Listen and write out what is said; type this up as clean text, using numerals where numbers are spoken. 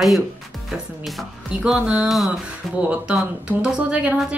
자유였습니다. 이거는 뭐 어떤 동독 소재긴 하지만.